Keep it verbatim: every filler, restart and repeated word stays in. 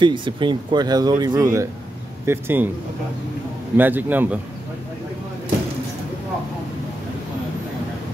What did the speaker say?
Feet, Supreme Court has already ruled it. fifteen. Magic number.